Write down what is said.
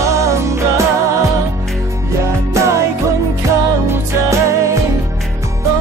ามรักอยากได้คนเข้าใจ